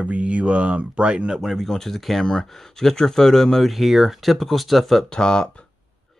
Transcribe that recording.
You brighten up whenever you go into the camera. So you got your photo mode here, typical stuff up top.